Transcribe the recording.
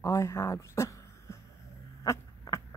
I had.